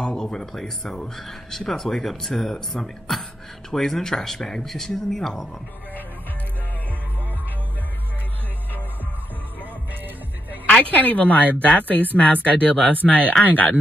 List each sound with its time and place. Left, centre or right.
0.0 s speech: centre
9.6 s music: right
10.7 s speech: left